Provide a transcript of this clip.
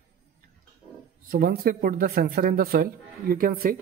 So once we put the sensor in the soil, you can see